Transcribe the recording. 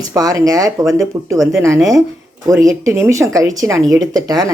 பாருங்கள், இப்போ வந்து புட்டு வந்து நான் ஒரு 8 நிமிஷம் கழித்து நான் எடுத்துட்டேன்.